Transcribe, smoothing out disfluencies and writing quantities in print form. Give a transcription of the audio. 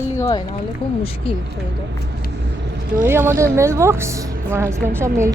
হয়, নাহলে খুব মুশকিল হয়ে যায়। তো এই আমাদের মেল বক্স, আমার হাজব্যান্ড সব মেল।